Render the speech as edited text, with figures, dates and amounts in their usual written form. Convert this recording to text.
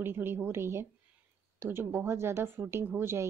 थोड़ी थोड़ी हो रही है। तो जो बहुत ज़्यादा फ्रूटिंग हो जाएगी।